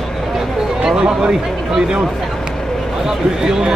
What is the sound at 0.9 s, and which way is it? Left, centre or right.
Speech, right.